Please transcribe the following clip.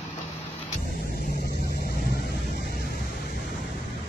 (no speech)